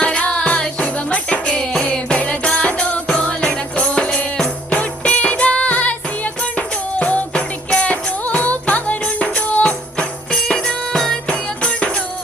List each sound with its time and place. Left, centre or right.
0.0 s music: left
10.3 s music: centre
11.3 s music: left